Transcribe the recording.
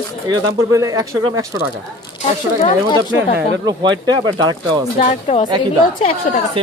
এগুলোর দাম পড়বে 100 গ্রাম 100 টাকা। 100 টাকা। এর মধ্যে আপনার হ্যাঁ, এটা হলো হোয়াইটটা, আবার ডার্কটাও আছে। ডার্কটাও আছে। এগুলো হচ্ছে 100 টাকা।